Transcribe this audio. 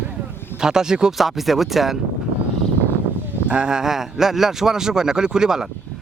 ফাতাসি খুব চাপিছে বুঝছেন। হ্যাঁ হ্যাঁ হ্যাঁ, লেন লেন, সমান নষ্ট করেন না, খালি খুলি পালান।